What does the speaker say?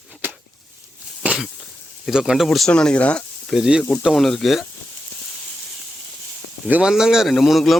இதோ கண்டுபிடிச்சோன்னு நினைக்கிறேன். பெரிய குட்டம் ஒன்று இருக்குது. இது வந்தாங்க 2-3 கிலோ.